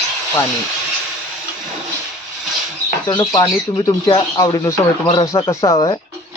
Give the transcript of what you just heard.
पाणी. मित्रांनो, पाणी तुम्ही तुमच्या आवडीनुसार, म्हणजे तुम्हाला रस्सा कसा हवा आहे.